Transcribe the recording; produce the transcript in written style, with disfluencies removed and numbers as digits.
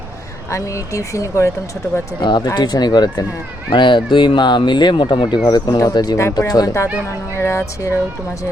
আমি টিউশনি করাতাম ছোট বাচ্চাদের। আপনি টিউশনি করাতেন? হ্যাঁ। মানে দুই মা মিলে মোটামুটি ভাবে কোনো মতে জীবনটা তারপরে আমার চলে। দাদু নানু এরা আছে, এরাও একটু মাঝে।